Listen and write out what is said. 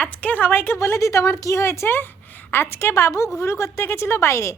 আজকে সবাইকে বলে দিই তোমার কি হয়েছে। আজকে বাবু ঘুরু করতে গেছিল বাইরে।